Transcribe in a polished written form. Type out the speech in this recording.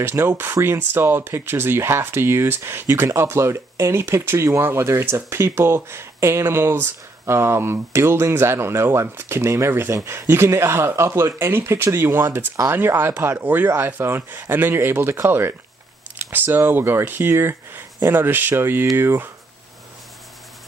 There's no pre-installed pictures that you have to use. You can upload any picture you want, whether it's of people, animals, buildings, I don't know, I can name everything. You can upload any picture that you want that's on your iPod or your iPhone, and then you're able to color it. So we'll go right here, and I'll just show you.